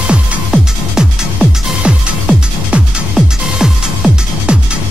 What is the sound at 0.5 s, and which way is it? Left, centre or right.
Music, centre.